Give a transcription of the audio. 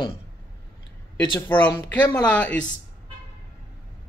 Its front camera is.